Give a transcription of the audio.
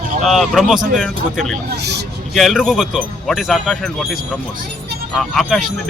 BrahMos ಅಂದ್ರೆ ಏನಂತ ಗೊತ್ತಿರಲಿಲ್ಲ. ಈಗ ಎಲ್ರಿಗೂ ಗೊತ್ತು what is Akash and what is BrahMos. ಆಕಾಶದ.